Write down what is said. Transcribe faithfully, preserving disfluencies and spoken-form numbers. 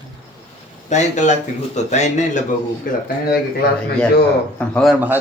ત્રણ કલાકથી હું તો ત્રણ નહીં, લગભગ હું કેટલા ત્રણ વાગે ક્લાસમાં ગયો. આમ સવારમાં.